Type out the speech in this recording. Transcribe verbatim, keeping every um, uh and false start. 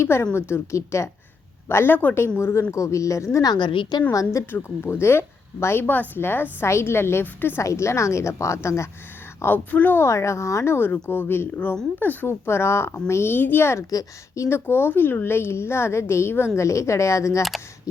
ஸ்ரீபெரும்புத்தூர் கிட்ட வல்லக்கோட்டை முருகன் கோவிலேருந்து நாங்கள் ரிட்டன் வந்துட்டுருக்கும்போது பைபாஸில் சைடில் லெஃப்ட்டு சைடில் நாங்கள் இதை பார்த்தோங்க. அவ்வளோ அழகான ஒரு கோவில், ரொம்ப சூப்பராக அமைதியாக இருக்குது. இந்த கோவில் உள்ள இல்லாத தெய்வங்களே கிடையாதுங்க.